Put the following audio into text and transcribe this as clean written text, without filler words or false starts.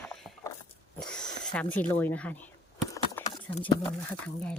3-4 โลนะคะนี่3-4 โลนะคะถังใหญ่